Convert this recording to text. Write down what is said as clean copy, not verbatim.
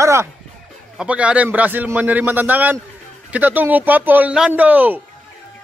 Arah. Apakah ada yang berhasil menerima tantangan? Kita tunggu Papol Nando.